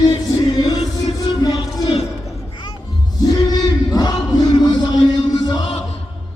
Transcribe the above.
Hepsini ısıtıp yaktı. Zemin kan kırmızı, ay yıldız ak.